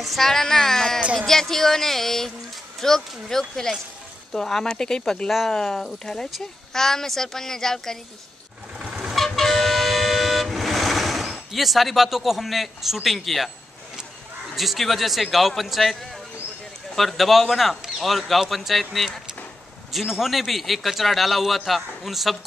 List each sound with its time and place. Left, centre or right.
0.0 s a child's voice: centre
5.3 s a man's voice: centre
9.1 s vehicle: centre
14.5 s a man's voice: centre